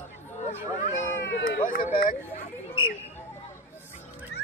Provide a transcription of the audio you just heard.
What's your bag?